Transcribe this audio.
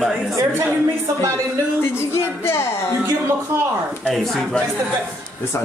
Every time you meet somebody new, Did you get that? You give them a card. Hey, see, right? That's the best. This.